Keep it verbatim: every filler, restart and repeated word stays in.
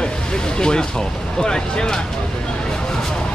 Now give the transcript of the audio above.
龟头。过来一千来。